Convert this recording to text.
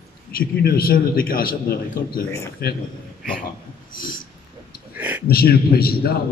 J'ai qu'une seule déclaration de récolte à faire par an. Monsieur le Président,